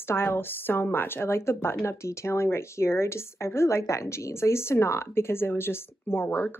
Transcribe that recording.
Style so much. I like the button-up detailing right here. I really like that in jeans. I used to not because it was just more work.